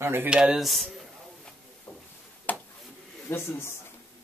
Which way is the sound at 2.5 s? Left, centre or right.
Left.